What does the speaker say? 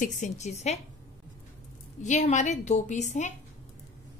6 inches है। ये हमारे 2 पीस हैं।